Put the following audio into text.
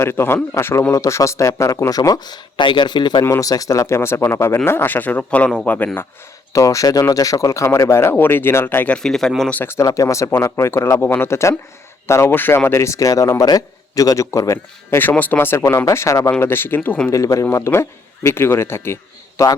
হন। আসলে মূলত সস্তায় আপনারা কোনো সময় tiger Philippine monosex tilapia মাছের পোনা পাবেন না, আশাস্বরূপ ফলনও পাবেন না। তো সেজন্য যে সকল খামারে বাইরা original tiger Philippine monosex tilapia মাছের পোনা ক্রয় করে লাভবান হতে চান, তারা অবশ্যই আমাদের স্ক্রিনে দেওয়া নম্বরে যোগাযোগ করবেন। এই সমস্ত মাছের পোনা আমরা সারা বাংলাদেশে কিন্তু হোম ডেলিভারির মাধ্যমে বিক্রি করে থাকি। তো।